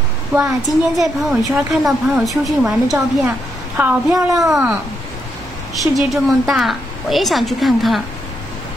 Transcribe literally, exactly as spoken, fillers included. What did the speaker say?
哇，今天在朋友圈看到朋友出去玩的照片，好漂亮啊！世界这么大，我也想去看看。